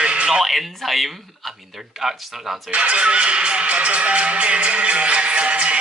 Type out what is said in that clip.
Not in time. I mean, they're actors, not dancers.